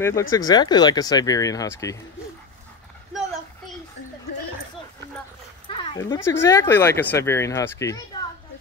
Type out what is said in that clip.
It looks exactly like a Siberian Husky. No, the face looks nothing. It looks exactly like a Siberian Husky.